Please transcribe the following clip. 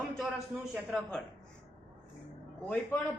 લંબચોરસનું ક્ષેત્રફળ. કોઈ પણ.